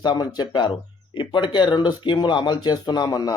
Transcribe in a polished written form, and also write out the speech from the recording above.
చెప్పారు. ఇప్పటికే రెండు స్కీములు అమలు చేస్తున్నామన్నారు.